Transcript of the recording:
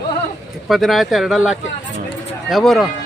20 ದಿನ ಆಯ್ತು ಎರಡಲ್ಲಿ ಹಾಕಿ. ಯಾವೂರು?